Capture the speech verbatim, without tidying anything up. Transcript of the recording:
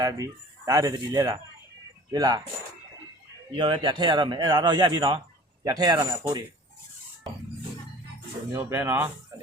ပြီဒါဘက်တရီလဲတာတွေ့လား။ပြီးတော့ပဲပြန်ထည့်ရတော့မယ်အဲ့ဒါတော့ရပြီနော်ပြန်ထည့်ရတော့မယ်အဖိုးတွေဒီလိုမျိုးပဲနော်။